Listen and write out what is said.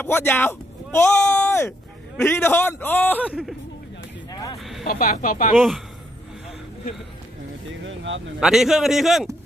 โคตรยาว โอ้ยดีโดน โอ้ย พอปากพอปาก โอ้ นาทีครึ่งครับ นาทีครึ่งนาทีครึ่ง